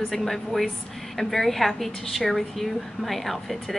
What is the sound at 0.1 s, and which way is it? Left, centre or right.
A woman's voice, centre.